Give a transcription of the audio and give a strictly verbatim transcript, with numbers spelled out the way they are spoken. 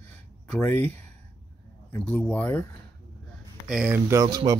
Gray and blue wire. And down to my